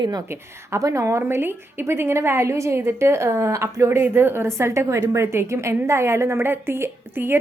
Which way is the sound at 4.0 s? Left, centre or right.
Right.